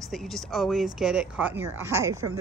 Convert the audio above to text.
That you just always get it caught in your eye from the